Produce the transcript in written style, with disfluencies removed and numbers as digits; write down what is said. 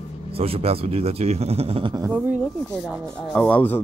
Sociopaths would do that to you. What were you looking for down the aisle? Oh, I was.